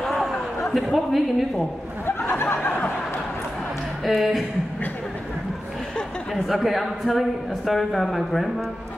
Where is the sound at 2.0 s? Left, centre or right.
Left.